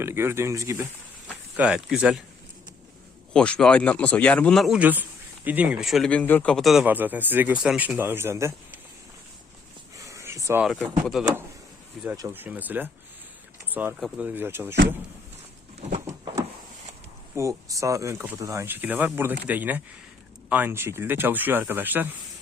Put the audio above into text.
Şöyle gördüğünüz gibi gayet güzel, hoş bir aydınlatması var. Yani bunlar ucuz. Dediğim gibi şöyle benim dört kapıda da var zaten. Size göstermiştim daha önceden de. Şu sağ arka kapıda da güzel çalışıyor mesela. Bu sağ arka kapıda da güzel çalışıyor. Bu sağ ön kapıda da aynı şekilde var. Buradaki de yine aynı şekilde çalışıyor arkadaşlar.